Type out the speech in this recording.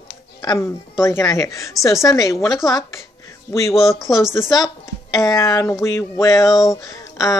I'm blanking out here. So Sunday, 1 o'clock, we will close this up and we will.